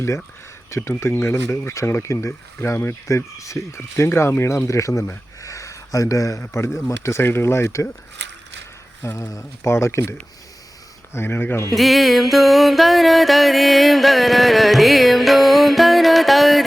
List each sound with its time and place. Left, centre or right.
0.8 s speech: left
3.3 s speech: left
4.6 s speech: left
5.4 s a sound: left
6.5 s speech: left
9.1 s speech: left
9.4 s speech: left
11.7 s music: centre